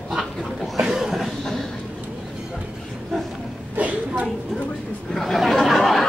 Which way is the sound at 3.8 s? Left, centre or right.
Right.